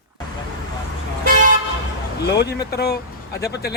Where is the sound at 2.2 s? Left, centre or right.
Left.